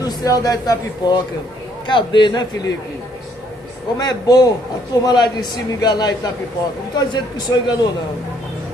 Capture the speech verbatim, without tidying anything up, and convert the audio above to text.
Industrial da Itapipoca. Cadê, né, Felipe? Como é bom a turma lá de cima enganar a Itapipoca. Não estou dizendo que o senhor enganou, não.